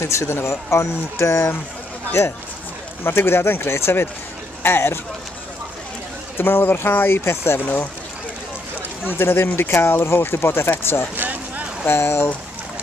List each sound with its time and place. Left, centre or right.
0.0 s speech: left
3.0 s speech: left
6.3 s speech: left
7.6 s speech: left
9.0 s speech: left
11.1 s a sound: right
11.8 s speech: left